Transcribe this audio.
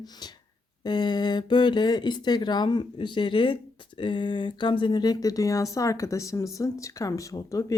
Böyle Instagram üzeri Gamze'nin Renkli Dünyası arkadaşımızın çıkarmış olduğu bir